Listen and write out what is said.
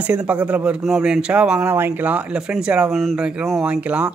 சேர்ந்து பக்கத்தில் இருக்கணும் அப்படின்னு நினச்சா வாங்கினா வாங்கிக்கலாம். இல்லை ஃப்ரெண்ட்ஸ் யாராவது வேணும்னு நினைக்கிறவங்க வாங்கிக்கலாம்.